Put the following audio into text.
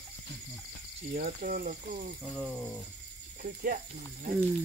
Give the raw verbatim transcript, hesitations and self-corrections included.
Chỉ cho nó cũng cứ chết. Ừ.